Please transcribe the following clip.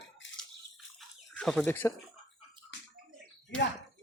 স্বপ্ন দেখছেন।